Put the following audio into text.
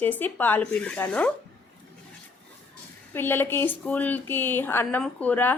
చేసి పాలు పిండుతాను. పిల్లలకి స్కూల్కి అన్నం కూర.